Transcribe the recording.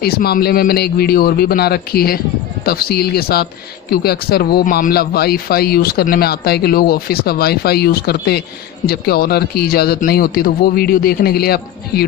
इस मामले में मैंने एक वीडियो और भी बना रखी है तफसील के साथ, क्योंकि अक्सर वो मामला वाईफाई यूज़ करने में आता है कि लोग ऑफिस का वाईफाई यूज़ करते हैं जबकि ऑनर की इजाज़त नहीं होती। तो वो वीडियो देखने के लिए आप।